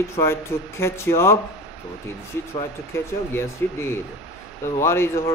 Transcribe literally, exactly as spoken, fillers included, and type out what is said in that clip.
Try to catch up? So did she try to catch up? Yes, she did. Then what is her